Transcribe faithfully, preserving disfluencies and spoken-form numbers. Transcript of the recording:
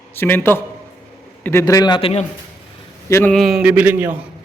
Simento. I-drill natin yon. Yan ang bibilhin nyo.